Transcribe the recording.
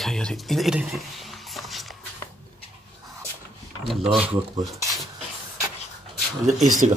यार इधर इधर, अल्लाह अकबर, इस जगह।